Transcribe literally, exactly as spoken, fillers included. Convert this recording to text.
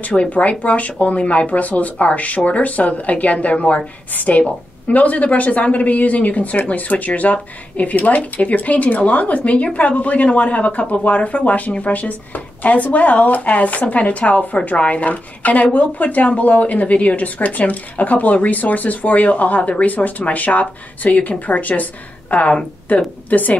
To a bright brush, only my bristles are shorter, so again, they're more stable. And those are the brushes I'm gonna be using. You can certainly switch yours up if you'd like. If you're painting along with me, you're probably gonna wanna have a cup of water for washing your brushes, as well as some kind of towel for drying them. And I will put down below in the video description a couple of resources for you. I'll have the resource to my shop so you can purchase um, the, the same